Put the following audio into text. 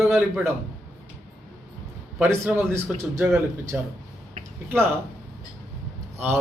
ఉద్యోగాలు ఇప్పడం, పరిశ్రమలు తీసుకొచ్చి ఉద్యోగాలు ఇప్పించారు. ఇట్లా ఆ.